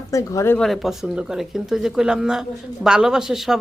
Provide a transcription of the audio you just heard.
আপনি ঘরে ঘরে পছন্দ করে, কিন্তু যে কইলাম না ভালোবাসে সব।